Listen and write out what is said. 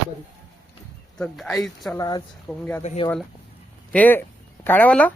तर गाईज, चला आज पाहून घ्या आता हे वाला, हे काळ्यावाला.